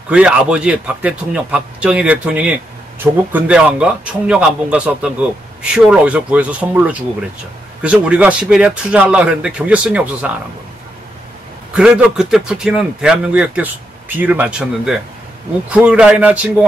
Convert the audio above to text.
그의 아버지 박 대통령, 박정희 대통령이 조국 근대화인가 총력 안보인가 썼던 그 휘호를 어디서 구해서 선물로 주고 그랬죠. 그래서 우리가 시베리아 투자하려고 그랬는데 경제성이 없어서 안 한 겁니다. 그래도 그때 푸틴은 대한민국에 그렇게 비위를 맞췄는데 우크라이나 침공.